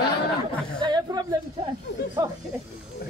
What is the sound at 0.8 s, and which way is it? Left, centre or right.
Speech, centre.